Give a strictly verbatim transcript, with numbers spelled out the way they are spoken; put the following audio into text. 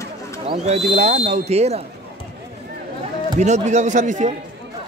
अङ्क यति बेला नौ तेह्र। विनोद विकको सर्भिस थियो।